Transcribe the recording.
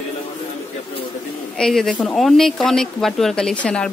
এই যে দেখুন অনেক অনেক বাটুয়ার কালেকশন। আর